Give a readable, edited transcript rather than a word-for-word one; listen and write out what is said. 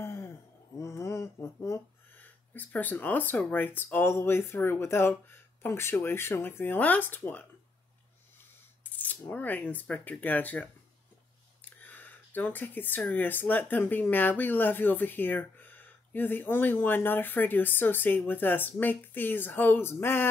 This person also writes all the way through without punctuation like the last one. All right, Inspector Gadget. Don't take it serious. Let them be mad. We love you over here. You're the only one not afraid to associate with us. Make these hoes mad.